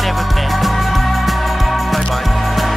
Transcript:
手振って。バイバイ。